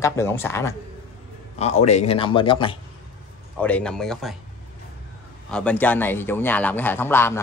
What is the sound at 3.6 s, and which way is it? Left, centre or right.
Speech, centre.